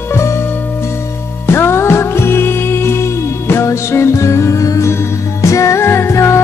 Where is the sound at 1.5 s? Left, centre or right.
Left.